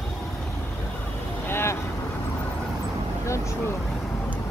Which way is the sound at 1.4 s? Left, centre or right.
Left.